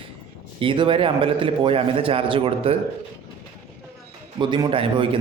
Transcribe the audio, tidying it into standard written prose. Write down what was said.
ഇതുവരെ അമ്പലത്തിൽ പോയി അമിത ചാർജ് കൊടുത്ത് ബുദ്ധിമുട്ട് അനുഭവിക്കുന്ന.